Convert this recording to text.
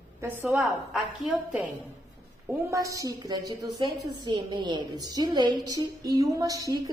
Pessoal, aqui eu tenho uma xícara de 200 ml de leite e uma xícara